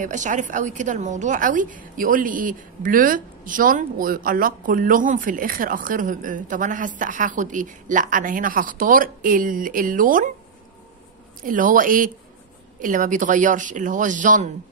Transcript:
يبقاش عارف قوي كده الموضوع قوي، يقول لي إيه؟ bleu، jaune، والله كلهم في الآخر آخرهم e. طب أنا هاخد إيه؟ لا، أنا هنا هختار اللون اللي هو إيه؟ اللي ما بيتغيرش، اللي هو ال jaune.